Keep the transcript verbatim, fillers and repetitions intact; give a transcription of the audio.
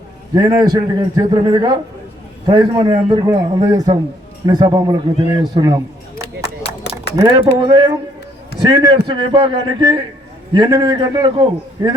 జయనాగేశ్వర రెడ్డి గారి చేతుల మీదుగా ప్రైజ్ మనీ అందరూ కూడా అందజేస్తాం అని సభాములకు తెలియజేస్తున్నాం. రేపు ఉదయం సీనియర్స్ విభాగానికి ఎనిమిది గంటలకు. ఇది.